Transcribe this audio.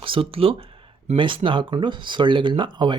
ಸುತ್ತಲೂ ಮೆಸ್ನ ಹಾಕ್ಕೊಂಡು ಸೊಳ್ಳೆಗಳನ್ನ ಅವಾಯ್ಡ್.